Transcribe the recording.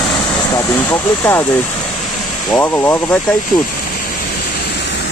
Tá bem complicado aí. Logo, logo vai cair tudo.